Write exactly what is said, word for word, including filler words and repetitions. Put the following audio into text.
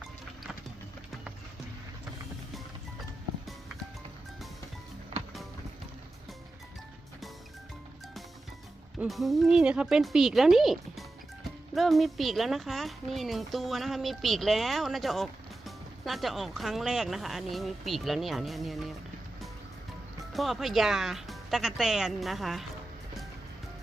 อือหือนี่นะคะ เป็นปีกแล้วนี่ เริ่มมีปีกแล้วนะคะ นี่หนึ่งตัวนะคะ มีปีกแล้วน่าจะออก น่าจะออกครั้งแรกนะคะ อันนี้มีปีกแล้วเนี่ยเนี่ยเนี่ยเนี่ย พ่อพญาตะกแตนนะคะ